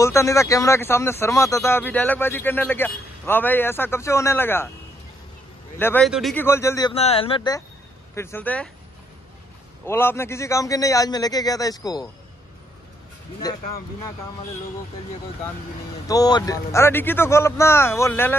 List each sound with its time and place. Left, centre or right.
0.0 s speech: centre
5.8 s speech: centre
6.9 s speech: left; by 8.6 s centre
9.8 s speech: centre
13.4 s speech: centre
16.1 s speech: centre